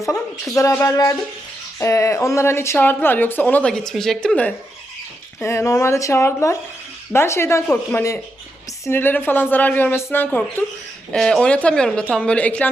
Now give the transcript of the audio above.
Falan. Kızlara haber verdim. Onlar hani çağırdılar. Yoksa ona da gitmeyecektim de. Normalde çağırdılar. Ben şeyden korktum, hani sinirlerin falan zarar görmesinden korktum. Oynatamıyorum da tam böyle eklem.